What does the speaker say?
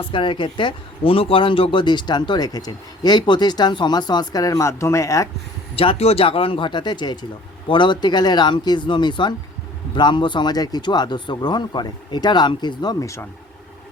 সংস্কারের ক্ষেত্রে অনুকরণযোগ্য দৃষ্টান্ত রেখেছেন। এই প্রতিষ্ঠান সমাজ সংস্কারের মাধ্যমে এক জাতীয় জাগরণ ঘটাতে চেয়েছিল। পরবর্তীকালে রামকৃষ্ণ মিশন ব্রাহ্ম সমাজের কিছু আদর্শ গ্রহণ করে। এটা রামকৃষ্ণ মিশন।